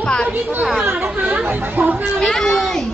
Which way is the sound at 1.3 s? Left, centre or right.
Right.